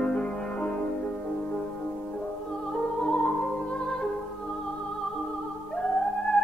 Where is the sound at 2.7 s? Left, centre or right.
Centre.